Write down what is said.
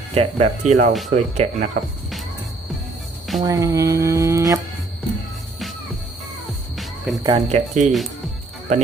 แกะแบบที่เราเคยแกะนะครับ แวบ เป็นการแกะที่